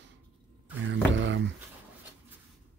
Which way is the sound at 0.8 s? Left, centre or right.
Right.